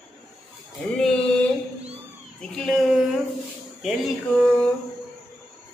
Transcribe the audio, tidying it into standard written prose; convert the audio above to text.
Hello, Tiklu, Calico.